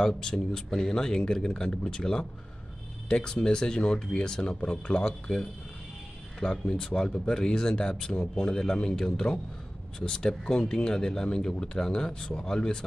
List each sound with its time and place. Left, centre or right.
0.0 s speech: centre
5.0 s speech: centre